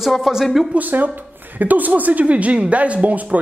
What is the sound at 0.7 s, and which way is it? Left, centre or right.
A woman's voice, right.